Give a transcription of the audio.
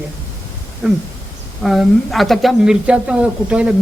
आता त्या मिरच्या कुटायला.